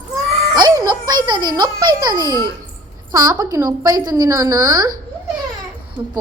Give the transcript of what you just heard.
అయ్యి నొప్పి అవుతుంది, నొప్పి అవుతుంది, పాపకి నొప్పి అవుతుంది నాన్న.